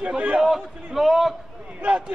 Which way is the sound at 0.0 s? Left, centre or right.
Right.